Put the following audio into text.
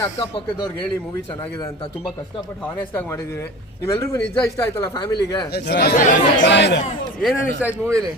ಅಕ್ಕಪಕ್ಕದವ್ರಿಗೆ ಹೇಳಿ ಮೂವಿ ಚೆನ್ನಾಗಿದೆ ಅಂತ. ತುಂಬಾ ಕಷ್ಟಪಟ್ಟು ಹಾನೆಸ್ಟ್ ಆಗಿ ಮಾಡಿದೀವಿ. ನಿಮ್ಮೆಲ್ರಿಗೂ ನಿಜ ಇಷ್ಟ ಆಯ್ತಲ್ಲ ಫ್ಯಾಮಿಲಿಗೆ? ಏನೇನು ಇಷ್ಟ ಆಯ್ತು ಮೂವಿಲಿ?